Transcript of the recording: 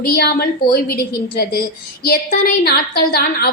முடியாமல் போய்விடுகின்றது. எத்தனை நாட்கள்தான்.